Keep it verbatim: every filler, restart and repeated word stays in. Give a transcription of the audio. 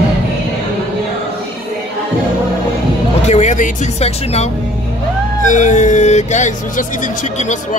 Okay, we're at the eating section now. Hey, guys, we're just eating chicken. What's wrong?